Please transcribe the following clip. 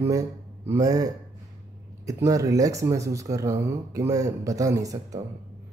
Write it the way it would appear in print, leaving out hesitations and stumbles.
मैं इतना रिलैक्स महसूस कर रहा हूँ कि मैं बता नहीं सकता हूँ।